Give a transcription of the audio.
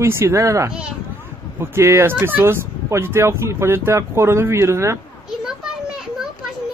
Conhecido, né, Dadá? É. Porque as pessoas podem ter coronavírus, né? E não pode.